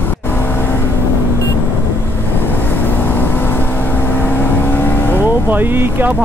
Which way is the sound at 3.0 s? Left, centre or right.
Left.